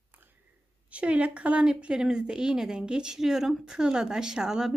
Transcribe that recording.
Şöyle kalan iplerimizi de iğneden geçiriyorum. Tığla da aşağı alabilirim.